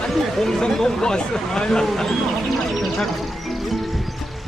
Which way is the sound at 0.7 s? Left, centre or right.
Centre.